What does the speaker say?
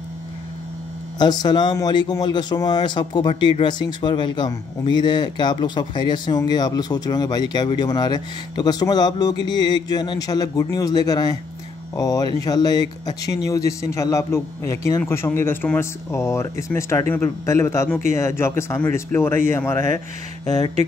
अस्सलाम वालेकुम all customer, सबको भट्टी ड्रेसिंग्स पर welcome. उम्मीद है कि आप लोग सब खैरियत से होंगे। आप लोग सोच रहे होंगे भाई क्या वीडियो बना रहे हैं, तो कस्टमर्स आप लोगों के लिए एक जो है ना इंशाल्लाह गुड न्यूज़ लेकर आए हैं और इंशाल्लाह एक अच्छी न्यूज़ जिससे इंशाल्लाह आप लोग यकीनन खुश होंगे कस्टमर्स। और इसमें स्टार्टिंग में पहले बता दूं कि जो आपके सामने डिस्प्ले हो रहा है ये हमारा है।